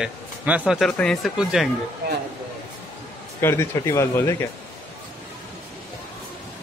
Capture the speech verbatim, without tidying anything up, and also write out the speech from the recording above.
मैं सोच रहा था यहीं से कूद जाएंगे। कर दी छोटी बात बोले क्या।